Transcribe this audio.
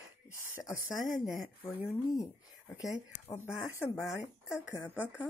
Assign that for your need, okay? Or buy somebody a cup of coffee.